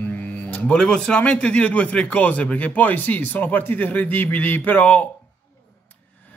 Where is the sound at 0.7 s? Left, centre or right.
Centre.